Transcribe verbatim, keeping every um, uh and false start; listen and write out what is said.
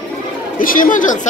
بشی ایمان جان.